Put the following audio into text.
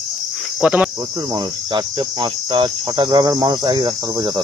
কত? প্রচুর মানুষ, 4টে 5টা 6টা গ্রামের মানুষ একই রাস্তার উপর যাতায়াত।